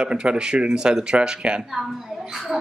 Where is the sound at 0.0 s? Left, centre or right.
Centre.